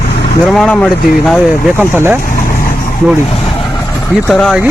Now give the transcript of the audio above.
ನಿರ್ಮಾಣ ಮಾಡಿದ್ದೀವಿ ನಾವೇ ಬೇಕಂತಲೇ. ನೋಡಿ, ಈ ಥರ ಆಗಿ.